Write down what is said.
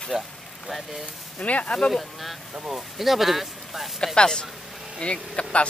Ya. Ini apa, Bu? Ini apa tuh? Kertas. Ini kertas.